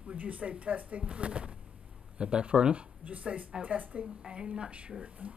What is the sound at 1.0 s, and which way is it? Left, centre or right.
Speech, right.